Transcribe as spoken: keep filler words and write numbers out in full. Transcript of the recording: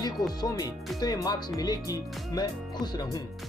को सौ में इतने मार्क्स मिले कि मैं खुश रहूं।